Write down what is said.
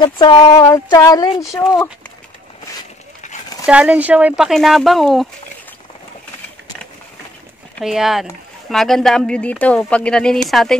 Sa challenge, oh. Challenge na may pakinabang, oh. Ayan. Maganda ang view dito. Pag nalinis natin.